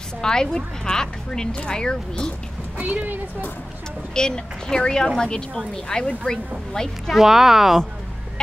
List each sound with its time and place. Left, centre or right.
0.2 s speech: centre
2.8 s a woman's voice: right
4.1 s speech: centre
7.1 s speech: centre